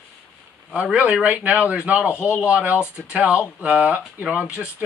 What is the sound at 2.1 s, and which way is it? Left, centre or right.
Speech, left.